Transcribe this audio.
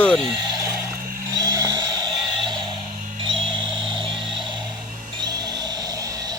น